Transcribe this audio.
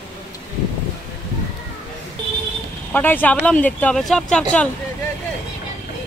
কটায় চাপলাম দেখতে হবে। চাপ চাপ চল।